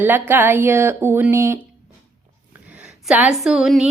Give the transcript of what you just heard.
काय उने. सासूनी.